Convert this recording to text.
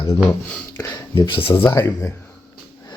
Ale no, nie przesadzajmy.